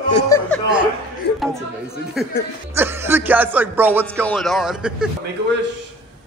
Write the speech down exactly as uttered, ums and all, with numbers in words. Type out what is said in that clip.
Oh my God. That's amazing. The cat's like, bro, what's going on? Make a wish.